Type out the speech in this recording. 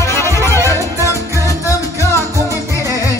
Cântăm, cântăm, că acum e bine.